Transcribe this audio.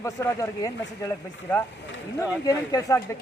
ಬಸವರಾಜ್ ಅವ್ರಿಗೆ ಏನು ಮೆಸೇಜ್ ಹೇಳಕ್ ಬಯಸ್ತೀರಾ? ಇನ್ನೂ ನಿಮ್ಗೆ ಏನೇನು ಕೆಲಸ ಆಗ್ಬೇಕು?